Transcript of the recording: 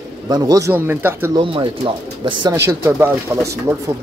بنغزهم من تحت اللي هم يطلعوا. بس أنا شلت بقى خلاص الارفف.